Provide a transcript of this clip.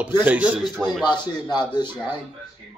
Just between Rashid and Audition, I ain't.